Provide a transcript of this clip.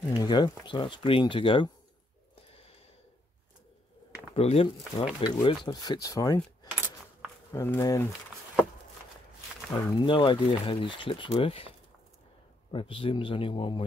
There you go. So that's green to go. Brilliant. Well, that bit works. That fits fine. And then I have no idea how these clips work, but I presume there's only one way.